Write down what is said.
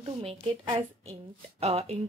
To make it as int.